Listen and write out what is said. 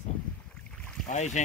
Aí, gente.